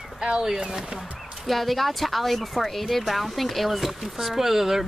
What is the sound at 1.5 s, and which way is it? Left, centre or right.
Speech, centre.